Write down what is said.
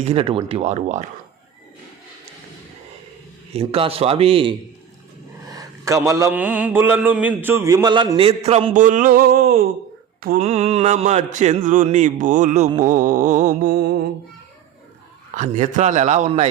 కలిగినటువంటి వారు వారు. ఇంకా స్వామి కమలంబులను మించు విమల నేత్రంబులు పున్నమ చంద్రుని బోలు మోము. ఆ నేత్రాలు ఎలా ఉన్నాయి?